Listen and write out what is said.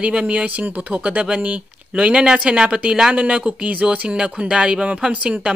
ꯃꯤꯑꯣꯏꯁꯤꯡ ꯄꯨꯊꯣꯛꯀꯗꯕꯅꯤ꯫ ꯂꯣꯏꯅꯅ ꯁꯦꯅꯥꯄꯇꯤ ꯂꯥꯟꯗꯨꯅ ꯀꯨꯀꯤ-ꯖꯣꯁꯤꯡꯅ ꯈꯨꯟꯗꯥꯔꯤꯕ ꯃꯐꯝꯁꯤꯡ।